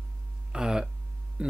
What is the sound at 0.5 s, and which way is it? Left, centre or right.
Speech, centre.